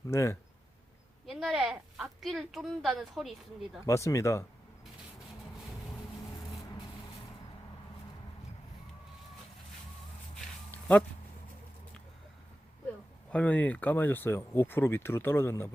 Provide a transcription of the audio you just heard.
네. 옛날에 악귀를 쫓는다는 설이 있습니다. 맞습니다. 아! 왜요? 화면이 까매졌어요. 5% 밑으로 떨어졌나 봐요.